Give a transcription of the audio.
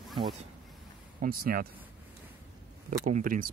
Вот, он снят. По такому принципу.